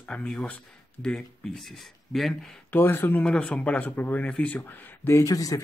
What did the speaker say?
Amigos de Piscis. Bien, todos estos números son para su propio beneficio. De hecho, si se